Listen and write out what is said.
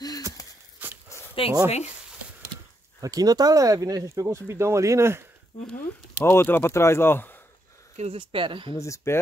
Tenso, hein? Aqui ainda tá leve, né? A gente pegou um subidão ali, né? Uhum. Ó o outro lá pra trás, lá, ó. Que nos espera. Que nos espera.